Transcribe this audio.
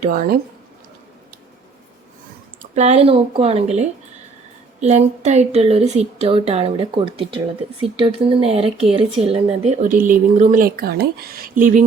ആണ്. പ്ലാന് നോക്കുവാണെങ്കിൽ ലെങ്ത് ആയിട്ടുള്ളൊരു സിറ്റ് ഔട്ടാണ് ഇവിടെ കൊടുത്തിട്ടുള്ളത്. സിറ്റ് ഔട്ടിൽ നിന്ന് നേരെ കയറി ചെല്ലുന്നത് ഒരു ലിവിങ് റൂമിലേക്കാണ്. ലിവിങ്